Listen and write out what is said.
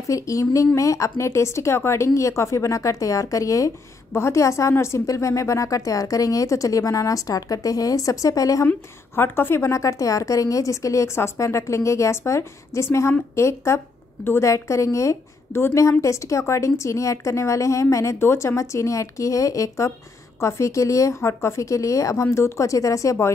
फिर इवनिंग में अपने टेस्ट के अकॉर्डिंग ये कॉफ़ी बनाकर तैयार करिए। बहुत ही आसान और सिंपल वे में बनाकर तैयार करेंगे। तो चलिए बनाना स्टार्ट करते हैं। सबसे पहले हम हॉट कॉफ़ी बनाकर तैयार करेंगे, जिसके लिए एक सॉसपैन रख लेंगे गैस पर, जिसमें हम 1 कप दूध ऐड करेंगे। दूध में हम टेस्ट के अकॉर्डिंग चीनी ऐड करने वाले हैं। मैंने 2 चम्मच चीनी ऐड की है 1 कप कॉफ़ी के लिए, हॉट कॉफ़ी के लिए। अब हम दूध को अच्छी तरह से बॉईल।